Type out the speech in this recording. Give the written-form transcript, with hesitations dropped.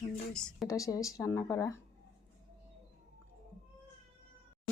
এটা শেষ রান্না করা।